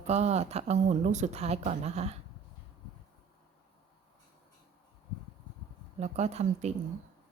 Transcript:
ก็ถักองุ่นลูกสุดท้ายก่อนนะคะ แล้วก็ทำติ่ง